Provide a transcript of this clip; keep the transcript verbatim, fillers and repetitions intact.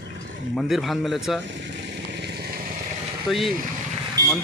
मंदिर भान मेले छ। तो ये।